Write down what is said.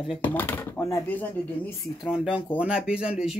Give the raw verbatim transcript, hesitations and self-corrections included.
Avec moi, on a besoin de demi-citron, donc on a besoin de jus.